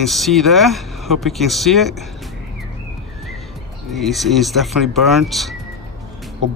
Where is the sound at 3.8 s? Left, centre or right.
Centre.